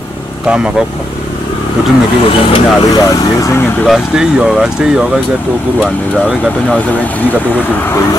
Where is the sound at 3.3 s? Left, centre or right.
Left.